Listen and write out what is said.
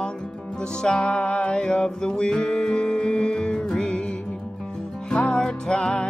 The sigh of the weary, hard times.